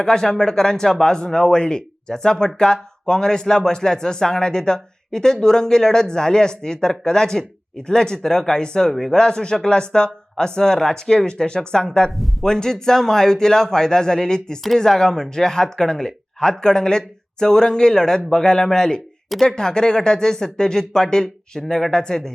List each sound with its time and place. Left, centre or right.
0.0 s speech: centre